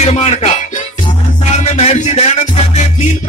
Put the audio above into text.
निर्माण का। संसार में महर्षि दयानंद कहते हैं तीन।